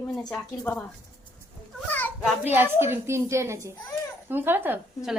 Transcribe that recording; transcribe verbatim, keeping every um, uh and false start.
এনেছে আকিল বাবা, রাবড়ি আইসক্রিম তিনটে এনেছে। তুমি খাবে তো? চলো।